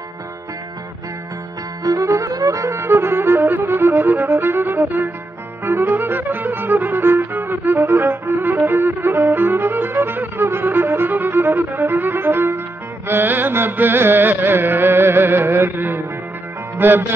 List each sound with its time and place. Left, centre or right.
1.8 s music: right